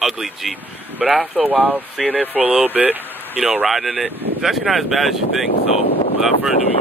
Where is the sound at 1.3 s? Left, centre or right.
Right.